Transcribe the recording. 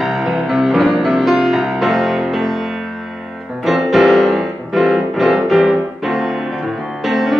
(no speech)